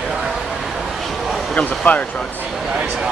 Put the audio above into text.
Here comes the fire trucks.